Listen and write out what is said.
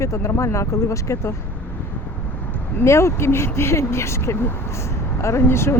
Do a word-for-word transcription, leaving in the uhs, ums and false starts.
То нормально, а коли важке, то мелкими перебіжками. А раніше.